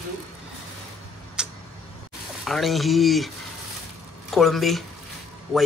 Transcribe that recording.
आणि ही कोळंबी.